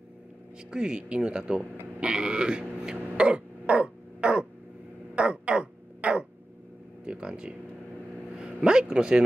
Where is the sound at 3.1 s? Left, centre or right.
Centre.